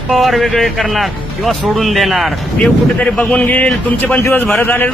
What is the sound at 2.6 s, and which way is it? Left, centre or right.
Speech, centre.